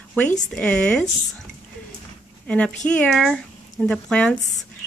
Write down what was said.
waste is. And up here in the plants